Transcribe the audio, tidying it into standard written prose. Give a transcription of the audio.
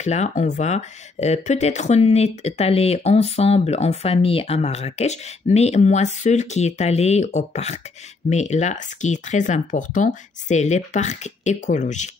Là, on va peut-être on est allé ensemble en famille à Marrakech, mais moi seule qui est allée au parc. Mais là, ce qui est très important, c'est les parcs écologiques.